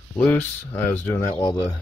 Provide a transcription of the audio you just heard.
loose. I was doing that while the